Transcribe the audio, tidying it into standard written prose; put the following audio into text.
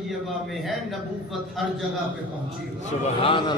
तैयबा में है, नबूवत हर जगह पे पहुंची। सुबहान।